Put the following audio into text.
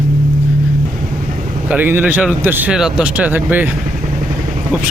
কালীগঞ্জ ইলিশার উদ্দেশ্যে রাত 10টায় থাকবে খুব।